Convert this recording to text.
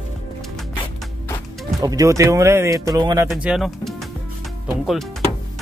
Off duty mo na, eh, tulungan natin si ano, tungkol.